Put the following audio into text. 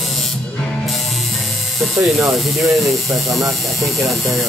Just so you know, if you do anything special, I can't get Ontario.